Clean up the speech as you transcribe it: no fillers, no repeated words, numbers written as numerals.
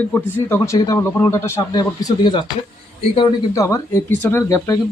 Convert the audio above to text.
করতেছি তখন সেক্ষেত্রে আমার লোফার হোল্ডারটা সামনে এবং পিছন দিকে যাচ্ছে। এই কারণে কিন্তু আমার এই পিছনের গ্যাপটা কিন্তু।